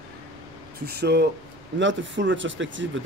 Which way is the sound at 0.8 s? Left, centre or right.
Right.